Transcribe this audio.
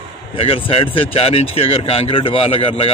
अगर साइड से 4 इंच की अगर कंक्रीट वाल अगर लगा।